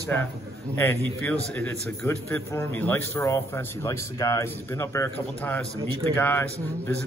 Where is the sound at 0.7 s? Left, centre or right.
Centre.